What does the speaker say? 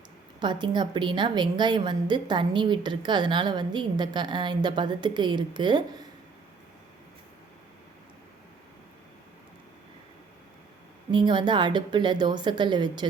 பார்த்திங்க அப்படின்னா வெங்காயம் வந்து தண்ணி விட்டுருக்கு, அதனால் வந்து இந்த பதத்துக்கு இருக்குது. நீங்கள் வந்து அடுப்பில் தோசைக்கல்லை வச்சு.